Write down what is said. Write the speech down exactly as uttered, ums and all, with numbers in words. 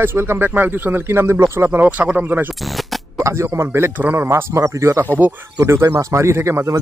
Welcome back my YouTube channel কি নাম দিম ব্লগছলৈ আপোনালোকক স্বাগতম জনাইছোঁ। আজি অকণমান বেলেগ ধৰণৰ মাছ মৰা ভিডিঅ' এটা হ'ব। তো দেউতাই মাছ মাৰি থাকে মাজে মাজে।